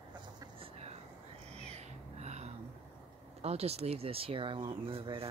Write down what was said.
So, I'll just leave this here. I won't move it.